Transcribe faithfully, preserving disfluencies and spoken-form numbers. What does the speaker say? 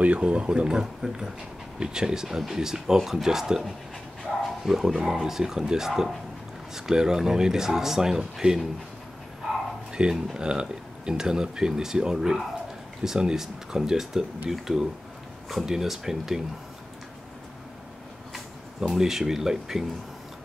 You hold, hold the mouth. We check is uh, is all congested. We hold the mouth, you see congested. Sclera, normally this is a sign of pain, pain, uh, internal pain. You see all red. This one is congested due to continuous painting. Normally it should be light pink.